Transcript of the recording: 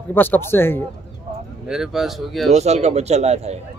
आपके पास कब से है ये? मेरे पास हो गया 2 साल का बच्चा लाया था ये।